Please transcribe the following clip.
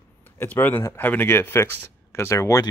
It's better than having to get it fixed because their warranty